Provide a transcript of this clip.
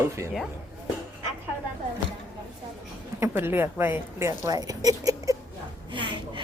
Trophy in Yeah. เพิ่นเลือกไว้เลือกไว้